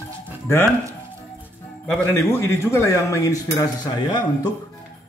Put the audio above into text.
Dan Bapak dan Ibu, ini juga lah yang menginspirasi saya untuk